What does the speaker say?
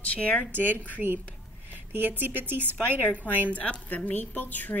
Chair did creep. The itsy bitsy spider climbed up the maple tree.